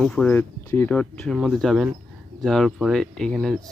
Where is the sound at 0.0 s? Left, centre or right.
Centre.